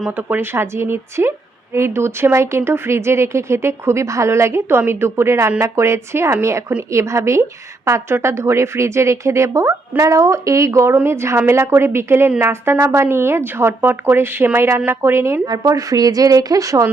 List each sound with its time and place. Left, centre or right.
0.2 s a woman's voice: right
15.4 s a woman's voice: right